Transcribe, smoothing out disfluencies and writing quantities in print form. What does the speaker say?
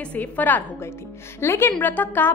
से फरार हो गए थे, लेकिन मृतक का